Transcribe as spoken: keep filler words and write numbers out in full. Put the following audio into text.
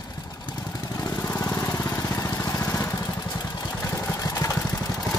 (no speech)